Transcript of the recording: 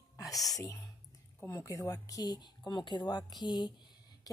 Así, como quedó aquí, como quedó aquí.